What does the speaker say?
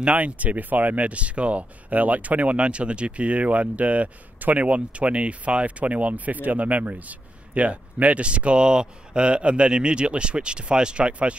90 before I made a score, like 2190 on the GPU and 2125, 2150 on the memories. Yeah, made a score and then immediately switched to Firestrike.